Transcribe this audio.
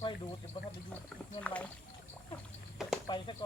ไฟดูดแต่บ่ทันได้อยู่เงินไหม ไปซะก่อน.